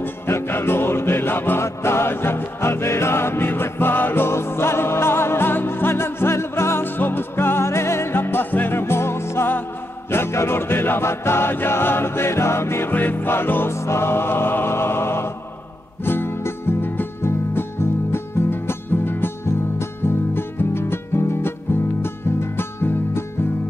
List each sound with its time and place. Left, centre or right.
0.0 s music: left